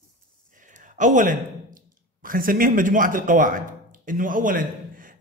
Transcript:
اولا خلينا نسميهم مجموعة القواعد، انه اولا.